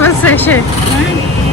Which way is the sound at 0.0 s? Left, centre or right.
Centre.